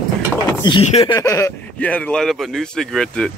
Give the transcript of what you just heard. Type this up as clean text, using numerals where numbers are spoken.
Yeah, he had to light up a new cigarette to